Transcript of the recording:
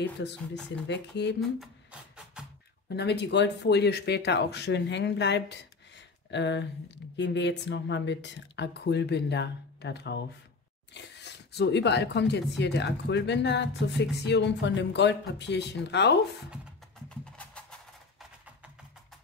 Das ein bisschen wegheben. Und damit die Goldfolie später auch schön hängen bleibt, gehen wir jetzt nochmal mit Acrylbinder da drauf. So, überall kommt jetzt hier der Acrylbinder zur Fixierung von dem Goldpapierchen drauf.